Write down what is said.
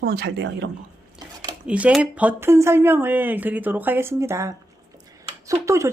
구멍 잘 돼요, 이런 거. 이제 버튼 설명을 드리도록 하겠습니다. 속도